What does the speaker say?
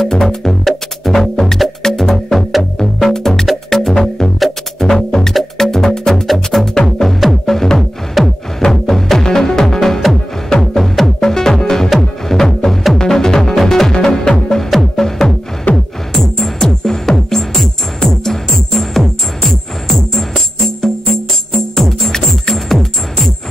(no speech)